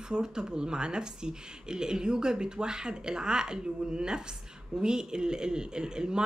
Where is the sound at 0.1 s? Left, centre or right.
Right.